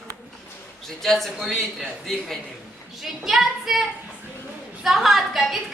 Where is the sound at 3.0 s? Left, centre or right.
Centre.